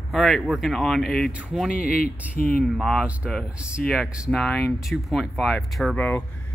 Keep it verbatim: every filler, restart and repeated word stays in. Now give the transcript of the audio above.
All right, working on a twenty eighteen Mazda C X nine two point five turbo.